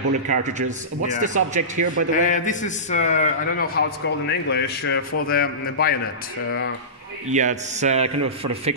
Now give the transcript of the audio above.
Bullet cartridges. What's this object here, by the way? This is, I don't know how it's called in English, for the bayonet. Yeah, it's kind of for the fix.